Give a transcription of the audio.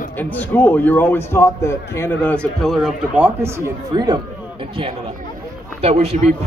In school, you're always taught that Canada is a pillar of democracy and freedom in Canada, that we should be